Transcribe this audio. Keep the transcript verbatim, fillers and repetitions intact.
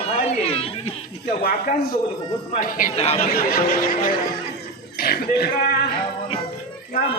भारी आहे. त्या वाकान दोघं होत. लेकरा. या.